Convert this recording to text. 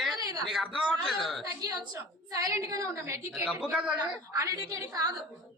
నీకు అర్థం అవ్వట్లేదు. తగ్గి వచ్చాం, సైలెంట్ గానే ఉన్నాం. తప్పు కదా అది? అన్ఎడ్యుకేటెడ్ కాదు.